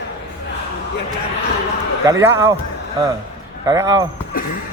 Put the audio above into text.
จริยะเอา เออจริยะเอา